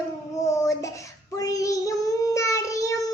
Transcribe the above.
ஓத புள்ளியும் நரியும்.